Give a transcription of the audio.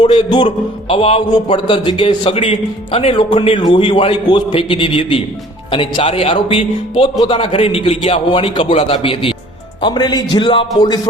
થોડે દૂર અવાવરું પડતર જગ્યાએ સગડી અને લોખંડની લોહીવાળી કોસ ફેંકી દીધી હતી અને ચારેય આરોપી પોતપોતાના ઘરે નીકળી ગયા હોવાની કબૂલાત આપી હતી. અમરેલી જિલ્લા પોલીસ.